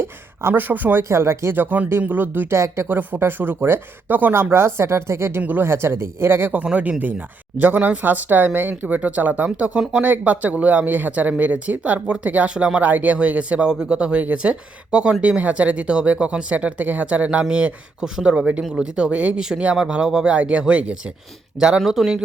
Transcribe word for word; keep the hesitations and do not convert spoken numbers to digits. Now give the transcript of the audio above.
আমরা সব সময় খেয়াল রাখি, যখন ডিমগুলো দুইটা একটা করে ফোটা শুরু করে তখন আমরা স্যাটার থেকে ডিমগুলো হ্যাচারে দিই, এর আগে কখনোই ডিম দিই না। যখন আমি ফার্স্ট টাইমে ইনকিউবেটর চালাতাম তখন অনেক বাচ্চাগুলো আমি হ্যাচারে মেরেছি। তারপর থেকে আসলে আমার আইডিয়া হয়ে গেছে বা অভিজ্ঞতা হয়ে গেছে কখন ডিম হ্যাচারে দিতে হবে, কখন স্যাটার থেকে হ্যাচারে নামিয়ে খুব সুন্দরভাবে ডিমগুলো দিতে হবে। এই বিষয় নিয়ে আমার ভালোভাবে আইডিয়া হয়ে গেছে। যারা নতুন।